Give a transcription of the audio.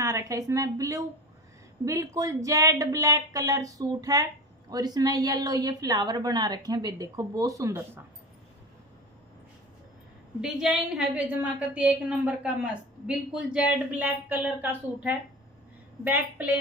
रखा है इसमें ब्लू, बिल्कुल Z black colour suit है और इसमें येलो ये फ्लावर बना रखे हैं बे, देखो बहुत सुंदर सा डिजाइन है बे, जमा कती एक नंबर का मस्त, बिल्कुल Z black colour का सूट है। Back plane.